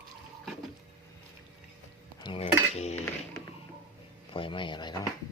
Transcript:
โอเค ไฟไหม้อะไรเนาะ